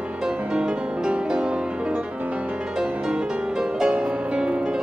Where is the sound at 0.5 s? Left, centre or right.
Centre.